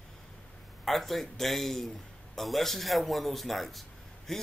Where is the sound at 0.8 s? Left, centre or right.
Centre.